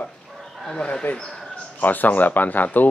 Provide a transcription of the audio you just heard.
Nomor HP. 081.